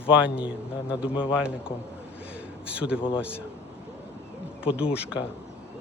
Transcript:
В ванні, над умивальником, всюди волосся. Подушка.